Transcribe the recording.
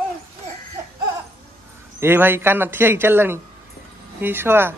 ଏ ଭାଇ, କାହ୍ନା ଠିଆ ହେଇକି ଚାଲିଲାଣି। ଏଇ ଶଳା।